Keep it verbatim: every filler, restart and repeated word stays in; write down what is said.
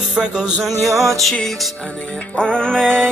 Freckles on your cheeks, I need old man.